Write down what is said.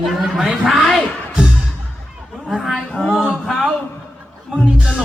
ไม่ใช่ มึงถ่ายคู่กับเขา มึงนี่ตล